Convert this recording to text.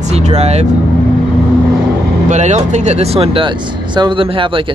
Drive, but I don't think that this one does. Some of them have like a